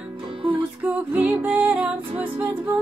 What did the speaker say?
Po kúskoch vyberám svoj svet.